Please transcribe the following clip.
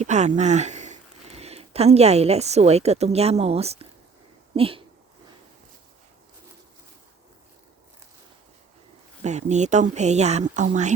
ที่ผ่านมา ทั้งใหญ่และสวยเกิดตรงหญ้ามอส นี่ แบบนี้ต้องพยายามเอามาให้